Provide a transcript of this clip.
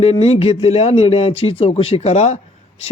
घेतलेल्या निर्णयाची चौकशी करा.